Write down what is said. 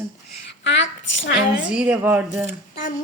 Arkadaşlar Emziği de vardı. Ben.